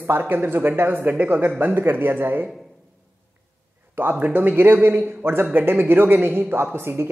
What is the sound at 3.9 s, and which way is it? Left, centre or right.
A man's voice, right.